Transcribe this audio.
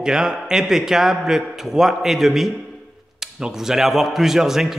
Grand, impeccable, 3,5. Donc, vous allez avoir plusieurs inclusions.